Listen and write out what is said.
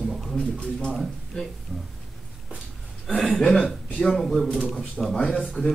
막 그러는데 그러지 마. 네. 얘는 B 한번 구해보도록 합시다. 마이너스 그대로.